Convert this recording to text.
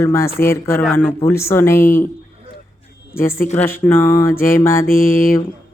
માં શેર કરવાનું ભૂલશો નહીં. જય શ્રી કૃષ્ણ, જય મહાદેવ.